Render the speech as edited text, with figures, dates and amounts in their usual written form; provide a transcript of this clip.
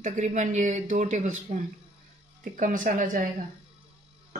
तकरीबन ये 2 टेबलस्पून टिक्का मसाला जाएगा।